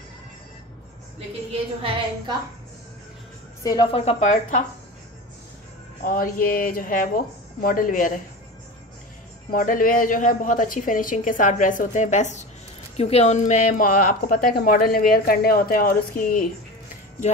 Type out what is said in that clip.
लेकिन ये जो है इनका सेल ऑफर का पार्ट था और ये जो है वो मॉडल वेयर है। मॉडल वेयर जो है बहुत अच्छी फिनिशिंग के साथ ड्रेस होते हैं, बेस्ट, क्योंकि उनमें आपको पता है कि मॉडल ने वेयर करने होते हैं और उसकी जो।